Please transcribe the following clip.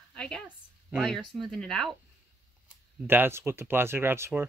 I guess, while you're smoothing it out. That's what the plastic wrap's for?